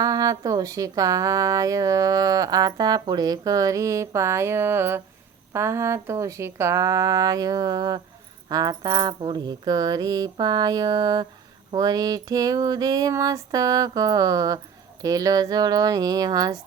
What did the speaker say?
पाहतोशी काय, आता पुढे करी पाय. पाहतोशी काय, आता पुढे करी पाय. वरी ठेवू दे मस्तक, ठेल जोडोनी हस्त.